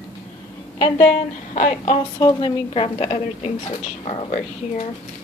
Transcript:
And then I also, let me grab the other things which are over here.